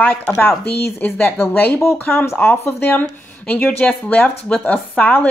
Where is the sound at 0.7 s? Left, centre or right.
Left.